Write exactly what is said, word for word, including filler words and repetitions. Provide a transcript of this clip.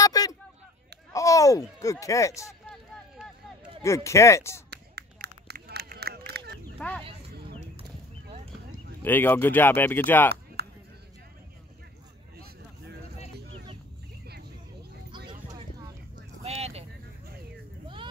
It. Oh, good catch. Good catch. There you go. Good job, baby. Good job. Landon.